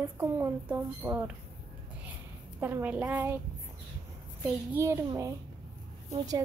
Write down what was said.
Agradezco un montón por darme like, seguirme. Muchas